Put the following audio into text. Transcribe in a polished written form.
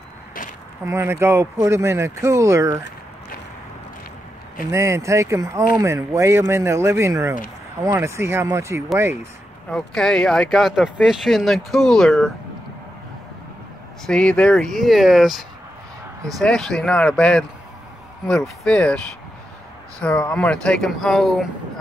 I'm gonna go put him in a cooler and then take him home and weigh him in the living room. I want to see how much he weighs. Okay, I got the fish in the cooler. See, there he is. He's actually not a bad little fish. So I'm gonna take him home.